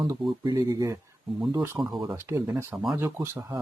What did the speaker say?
ಪೀಳಿಗೆಗೆ ಮುಂದುವರ್ಸ್ಕೊಂಡು ಹೋಗೋದು ಅಷ್ಟೇ ಅಲ್ಲದೆ ಸಮಾಜಕ್ಕೂ ಸಹ.